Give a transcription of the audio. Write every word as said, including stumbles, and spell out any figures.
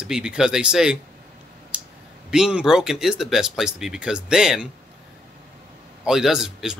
to be, because they say being broken is the best place to be, because then all he does is, is